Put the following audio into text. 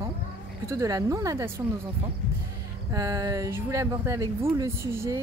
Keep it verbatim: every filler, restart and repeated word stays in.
Plutôt de la non-natation de nos enfants. Euh, je voulais aborder avec vous le sujet.